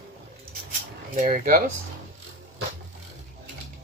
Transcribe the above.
And there it goes.